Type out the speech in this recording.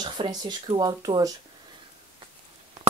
Referências que o autor.